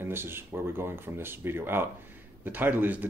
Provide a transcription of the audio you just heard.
And this is where we're going from this video out. The title is The